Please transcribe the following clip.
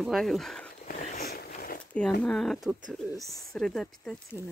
И она тут среда питательная.